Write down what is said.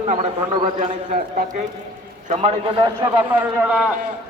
আমরা ধন্যবাদ জানাই তাকে। সম্মানিত দর্শক, আপনারা যারা